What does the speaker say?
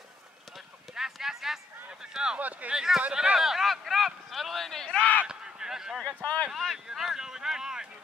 Yes, yes, yes. Get this out. Too much, Casey. Get up, get up, get up, get up. Settle in, Get up. You got time. Time.